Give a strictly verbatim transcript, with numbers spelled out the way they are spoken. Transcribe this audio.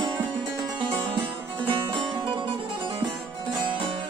(no speech)